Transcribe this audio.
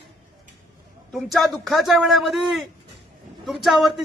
तुमच्या दुःखाच्या वेळेमध्ये तुमच्यावरती.